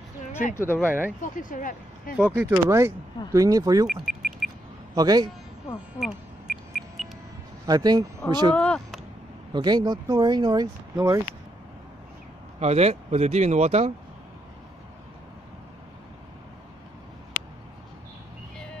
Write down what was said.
Trim to the right, right? Four clicks to the right. Four clicks to the right. Doing it for you. Okay. Oh. I think we should. Okay, no worries, no worries, no worries. How's it? Was it deep in the water?